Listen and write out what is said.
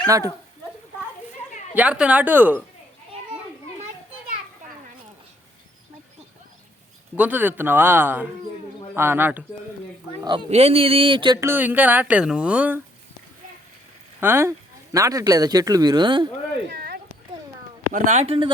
నాటు, జాగ్రత్త నాటు. గుంత తెస్తున్నావా? నాటు. ఏంది ఇది? చెట్లు ఇంకా నాటలేదు నువ్వు? ఆ? నాటట్లేదా చెట్లు మీరు? మరి నాటండి.